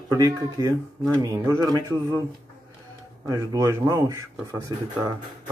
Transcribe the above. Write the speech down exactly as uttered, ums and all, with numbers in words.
Aplica aqui na minha. Eu geralmente uso as duas mãos para facilitar.